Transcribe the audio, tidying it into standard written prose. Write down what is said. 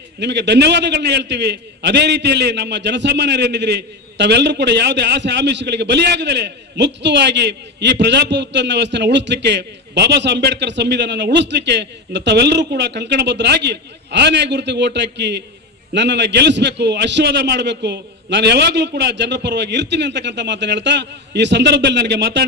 ನಿಮಗೆ ಧನ್ಯವಾದಗಳನ್ನ ಹೇಳ್ತೀವಿ. ಅದೇ ರೀತಿಯಲ್ಲಿ ನಮ್ಮ ಜನಸಾಮಾನ್ಯರು ಏನಿದ್ರಿ, ತಾವೆಲ್ಲರೂ ಕೂಡ ಯಾವುದೇ ಆಸೆ ಆಮಿಷಗಳಿಗೆ ಬಲಿಯಾಗದಲೆ ಮುಕ್ತವಾಗಿ ಈ ಪ್ರಜಾಪ್ರಭುತ್ವ ವ್ಯವಸ್ಥೆನ ಉಳಿಸ್ಲಿಕ್ಕೆ, ಬಾಬಾ ಸಾಹೇಬ್ ಅಂಬೇಡ್ಕರ್ ಸಂವಿಧಾನನ ಉಳಿಸ್ಲಿಕ್ಕೆ ತಾವೆಲ್ಲರೂ ಕೂಡ ಕಂಕಣಬದ್ಧರಾಗಿ ಆನೆ ಗುರುತಿಗೆ ಓಟ್ ಹಾಕಿ ನನ್ನನ್ನು ಗೆಲ್ಲಿಸಬೇಕು, ಆಶೀರ್ವಾದ ಮಾಡಬೇಕು. ನಾನು ಯಾವಾಗಲೂ ಕೂಡ ಜನರ ಪರವಾಗಿ ಇರ್ತೀನಿ ಅಂತಕ್ಕಂಥ ಮಾತನ್ನು ಹೇಳ್ತಾ ಈ ಸಂದರ್ಭದಲ್ಲಿ ನನಗೆ ಮಾತಾಡ.